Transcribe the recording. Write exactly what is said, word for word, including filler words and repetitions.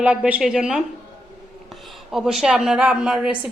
লাগবে, সেই জন্য অবশ্যই আপনারা আপনার রেসিপি।